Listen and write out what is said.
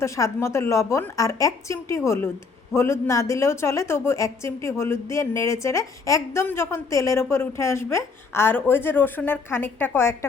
স্বাদ মতো লবণ আর এক চিমটি হলুদ। হলুদ না দিলেও চলে, তবু এক চিমটি হলুদ দিয়ে নেড়ে চেড়ে একদম যখন তেলের ওপর উঠে আসবে, আর ওই যে রসুনের খানিকটা কয়েকটা।